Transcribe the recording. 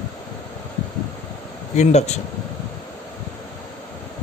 Induction.